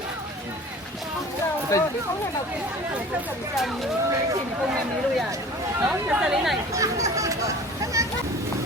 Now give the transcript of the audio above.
ဖုန်းနံပါတ်ကိုဆက်ပြီးကြာနေပုံမှန်မေးလို့ရတယ်နော်24နိုင်။